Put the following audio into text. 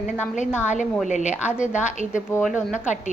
നമ്മൾ ഈ നാല് മൂലല്ലേ, അത് ഇതാ ഇതുപോലെ ഒന്ന് കട്ട്.